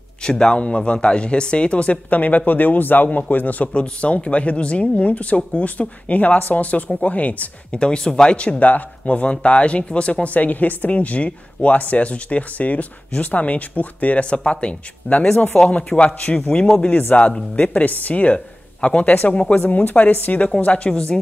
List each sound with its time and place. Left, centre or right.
0.2 s a man's voice: centre
17.1 s speech: left
19.5 s speech: left